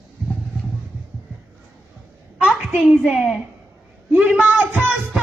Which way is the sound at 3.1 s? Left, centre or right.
Centre.